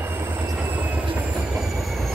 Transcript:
(no speech)